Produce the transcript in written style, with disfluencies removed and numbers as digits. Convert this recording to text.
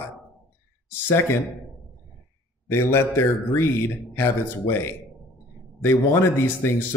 Second, they let their greed have its way. They wanted these things